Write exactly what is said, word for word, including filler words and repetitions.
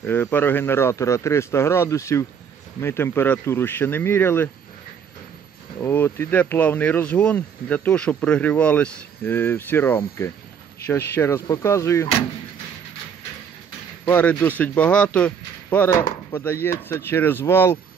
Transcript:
Парогенератора триста градусів. Ми температуру ще не міряли. От, іде плавний розгон для того, щоб прогрівались е, всі рамки. Зараз ще раз показую. Пари досить багато. Пара подається через вал.